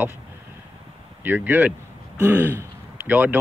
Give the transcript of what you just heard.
You're good. God don't.